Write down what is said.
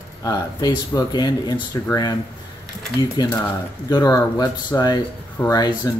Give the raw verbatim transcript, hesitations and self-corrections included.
uh, Facebook and Instagram. You can uh, go to our website, horizon.